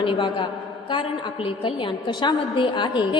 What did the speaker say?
वागा, कारण आपले कल्याण कशामध्ये आहे.